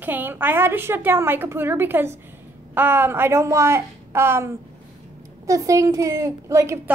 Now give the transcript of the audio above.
Came. I had to shut down my computer because I don't want the thing to, like, if the